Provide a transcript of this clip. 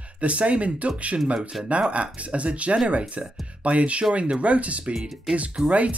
The same induction motor now acts as a generator by ensuring the rotor speed is greater